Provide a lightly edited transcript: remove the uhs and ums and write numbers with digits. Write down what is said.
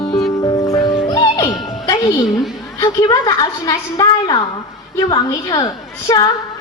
นี่กระถินเธอคิดว่าจะเอาชนะฉันได้เหรอ อย่าหวังเลยเถอะเชอะ